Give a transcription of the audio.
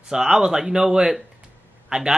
So I was like, you know what? I got